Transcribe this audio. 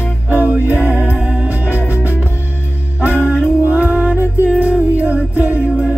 Oh yeah. I don't wanna do your dirty work.